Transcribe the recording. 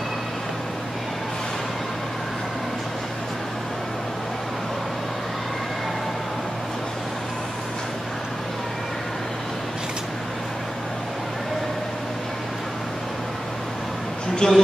출전.